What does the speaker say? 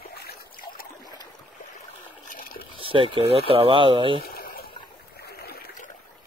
Se quedó trabado ahí.